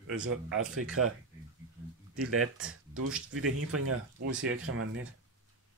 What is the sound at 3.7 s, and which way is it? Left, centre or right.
Speech, right.